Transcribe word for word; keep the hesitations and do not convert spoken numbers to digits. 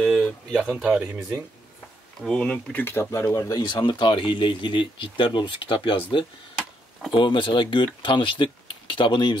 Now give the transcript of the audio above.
Yakın tarihimizin. Bunun bütün kitapları vardı. İnsanlık tarihiyle ilgili ciltler dolusu kitap yazdı. O mesela Gül Tanıştık kitabını imzaladı.